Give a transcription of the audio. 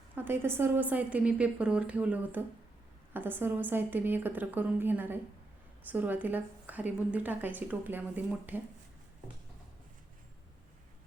आता इथं सर्व साहित्य मी पेपरवर ठेवलं होतं. आता सर्व साहित्य मी एकत्र करून घेणार आहे. सुरुवातीला खारी बुंदी टाकायची टोपल्यामध्ये मोठ्या.